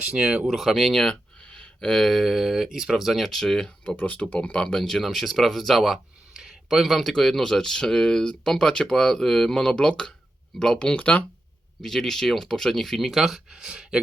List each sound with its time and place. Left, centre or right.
0.0 s speech: centre
0.4 s speech: centre
0.9 s speech: centre
1.4 s speech: left; by 3.2 s centre
3.2 s speech: centre
3.8 s speech: left
4.7 s speech: centre
10.9 s speech: left
11.8 s speech: centre